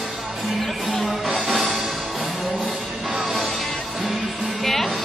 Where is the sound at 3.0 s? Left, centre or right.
Centre.